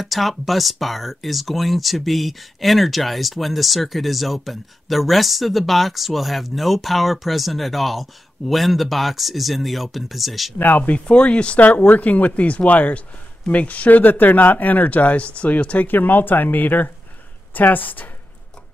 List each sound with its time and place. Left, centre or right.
0.0 s speech: centre
10.8 s speech: left